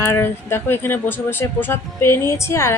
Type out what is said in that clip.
আর দেখো এখানে বসে বসে প্রসাদ পেয়ে নিয়েছি। আর